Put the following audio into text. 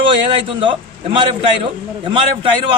ఏదైతుందో MRF tyre.